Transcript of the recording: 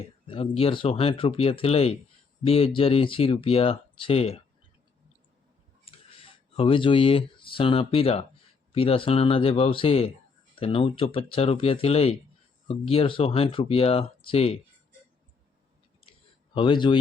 1160 રૂપિયાથી લઈ 2080 રૂપિયા છે. હવે જોઈએ ચણા પીરા. પીરા ચણાના જે ભાવ છે તે 950 રૂપિયાથી લઈ 1160 રૂપિયા છે. હવે જોઈએ.